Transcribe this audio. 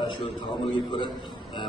Shu taomilga ko'ra.